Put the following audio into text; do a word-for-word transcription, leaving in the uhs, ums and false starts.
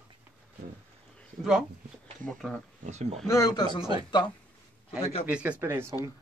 Inte bra? Ta bort den här. Nu har jag gjort det här sedan åtta. Så tänker jag Nej, vi ska spela in sång.